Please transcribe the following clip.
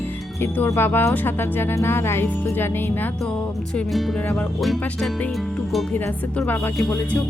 কিন্তু ওর বাবাও সাঁতার জানে না, রাইফ তো জানেই না। তো সুইমিং পুলের আবার ওই পাশটাতেই একটু গভীর আছে, তোর বাবাকে বলেছি ও।